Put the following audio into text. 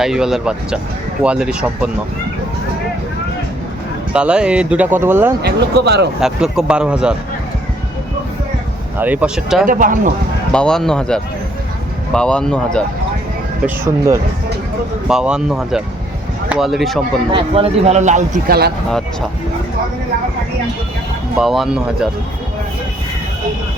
শাহিওয়ালের বাচ্চা, কোয়ালিটি সম্পন্ন। তাহলে এই দুটা কত বললেন? 1,12,000। 1,12,000। আর এই পাশেরটা? এটা 52। 52,000, 52,000। বেশ সুন্দর, 52,000, কোয়ালিটি সম্পন্ন। হ্যাঁ, কোয়ালিটি ভালো, লালচি কালার। আচ্ছা, 52,000।